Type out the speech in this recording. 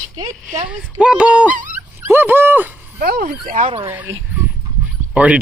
Good. That was good. Wubbo! Wubbo! Bowen's out already. Already.